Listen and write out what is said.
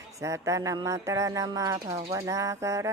Sattanāma taranāma bhāvanākaraṇā.